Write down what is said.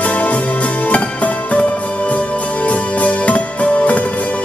(no speech)